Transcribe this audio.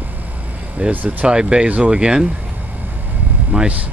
There's the Thai basil again. My